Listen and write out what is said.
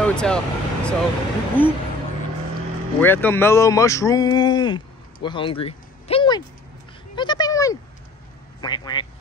Hotel. So we're at the Mellow Mushroom. We're hungry. Penguin! There's a penguin!